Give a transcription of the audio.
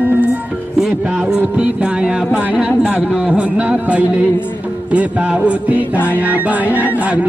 यताउति दायाँ बायाँ लाग्नुहुन्न कहिले, यताउति दायाँ बायाँ लाग्नु।